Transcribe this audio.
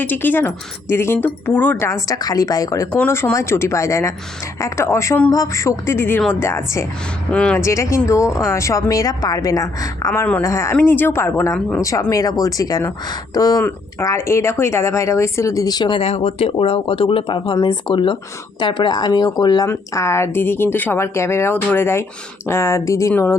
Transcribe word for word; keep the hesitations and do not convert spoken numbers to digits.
কি জানো, দিদি কিন্তু পুরো ডান্সটা খালি পায়ে করে, কোনো সময় চটি পায়ে দেয় না। একটা অসম্ভব শক্তি দিদির মধ্যে আছে, যেটা কিন্তু সব মেয়েরা পারবে না আমার মনে হয়। আমি নিজেও পারবো না, সব মেয়েরা বলছি কেন। তো আর এই দেখো, এই দাদা ভাইরাও এসেছিলো দিদির সঙ্গে দেখা করতে, ওরাও কতগুলো পারফরমেন্স করলো, তারপরে আমিও করলাম। আর দিদি কিন্তু সবার ক্যামেরাও ধরে দেয়। দিদির ননদ।